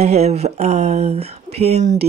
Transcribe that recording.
I have pinned.